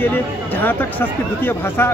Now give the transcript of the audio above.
लिए जहाँ तक संस्कृत द्वितीय भाषा।